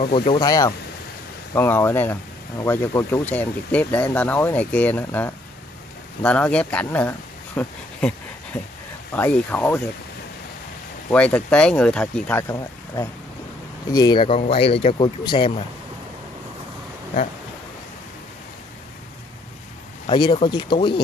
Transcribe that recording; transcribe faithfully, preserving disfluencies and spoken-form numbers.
Cô chú thấy không? Con ngồi ở đây nè, quay cho cô chú xem trực tiếp để người ta nói này kia nữa đó. Người ta nói ghép cảnh nữa. Bởi vì khổ thiệt. Quay thực tế người thật việc thật không á. Đây. Cái gì là con quay lại cho cô chú xem mà. Đó. Ở dưới đó có chiếc túi gì.